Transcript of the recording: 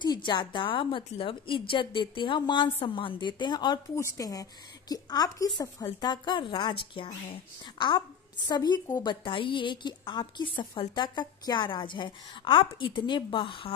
ही ज़्यादा मतलब इज्जत देते हैं, मान सम्मान देते हैं और पूछते हैं कि आपकी सफलता का राज क्या है। आप सभी को बताइए कि आपकी सफलता का क्या राज है। आप इतने